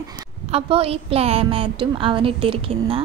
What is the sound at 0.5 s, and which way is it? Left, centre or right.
A woman's voice, right.